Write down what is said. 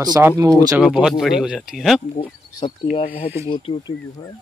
बरसात में वो जगह बहुत बड़ी हो जाती है। सब तैयार रहे तो गोटी वोटी गुहा।